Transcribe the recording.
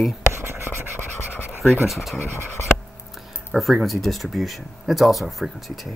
Frequency table, or frequency distribution. It's also a frequency table.